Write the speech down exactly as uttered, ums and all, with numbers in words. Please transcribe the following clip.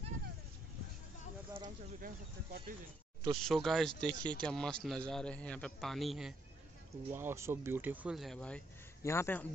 यहाँ पे आराम से अभी रह सकते हैं, कॉटेज है। तो सो गाइस देखिए क्या मस्त नज़ारे हैं, यहाँ पे पानी है, वाह सो ब्यूटीफुल है भाई। यहाँ पे।